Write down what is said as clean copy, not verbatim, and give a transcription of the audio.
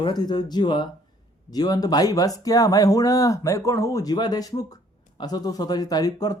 एवढा तिथं जीवा, जीवा म्हणतो, "भाई बस क्या, मैं हूं ना, मैं कौन हूँ, जीवा देशमुख." असं तो स्वतःची तारीफ करतो.